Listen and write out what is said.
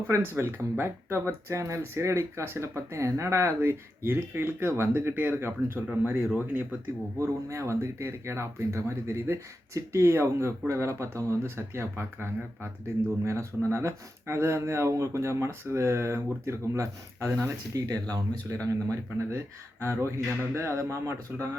Friends, welcome back to our channel. Siragadikka ஆசையில் பார்த்தீங்கன்னா என்னடா அது இழுக்க இழுக்க வந்துக்கிட்டே இருக்குது அப்படின்னு சொல்கிற மாதிரி ரோஹிணியை பற்றி ஒவ்வொரு உண்மையாக வந்துக்கிட்டே இருக்கேடா அப்படின்ற மாதிரி தெரியுது. சிட்டி அவங்க கூட வேலை பார்த்தவங்க வந்து சத்யா பார்க்குறாங்க. பார்த்துட்டு இந்த உண்மையெல்லாம் சொன்னனால அது வந்து அவங்க கொஞ்சம் மனசு உறுத்திருக்கும்ல, அதனால சிட்டிக்கிட்ட எல்லா உண்மையும் சொல்லிடுறாங்க. இந்த மாதிரி பண்ணது ரோஹிணி தானே வந்து அதை மாமாட்ட சொல்கிறாங்க.